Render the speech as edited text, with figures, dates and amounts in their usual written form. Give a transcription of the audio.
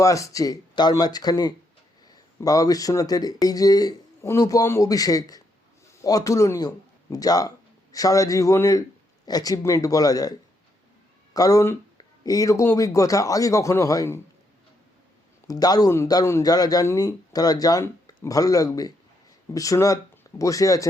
আসছে, তার মাঝখানে বাবা বিশ্বনাথের এই যে অনুপম অভিষেক, অতুলনীয়, যা সারা জীবনের অ্যাচিভমেন্ট বলা যায়। কারণ এইরকম অভিজ্ঞতা আগে কখনো হয়নি। দারুণ দারুণ, যারা যাননি তারা যান, ভালো লাগবে। বিশ্বনাথ বসে আছেন।